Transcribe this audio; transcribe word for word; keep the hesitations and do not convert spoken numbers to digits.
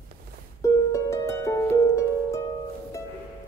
(no speech)